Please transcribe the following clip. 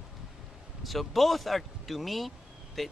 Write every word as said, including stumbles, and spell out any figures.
So both are, to me, the